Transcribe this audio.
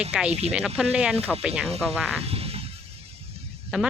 กลๆ พี้แหม แล้วเพิ่นแล่นเข้าไปหยังก็ว่า แล้วมั